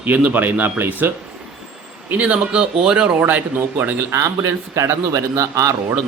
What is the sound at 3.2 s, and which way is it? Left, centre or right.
Speech, right.